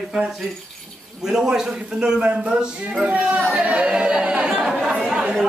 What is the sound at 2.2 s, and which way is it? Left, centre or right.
Speech, right.